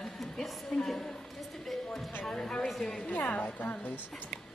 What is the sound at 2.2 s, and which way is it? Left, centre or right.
Speech, centre.